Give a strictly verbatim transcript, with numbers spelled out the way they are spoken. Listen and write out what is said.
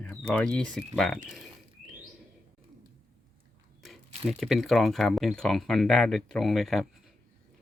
ร้อยยี่สิบบาท นี่จะเป็นกรองครับเป็นของ Honda โดยตรงเลยครับ